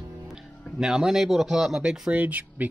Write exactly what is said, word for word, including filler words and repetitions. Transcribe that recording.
Now I'm unable to pull out my big fridge because